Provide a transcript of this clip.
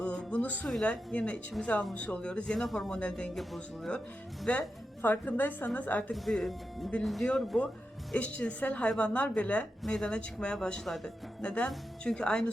Bunu suyla yine içimize almış oluyoruz. Yine hormonal denge bozuluyor ve farkındaysanız artık biliniyor bu, eşcinsel hayvanlar bile meydana çıkmaya başladı. Neden? Çünkü aynı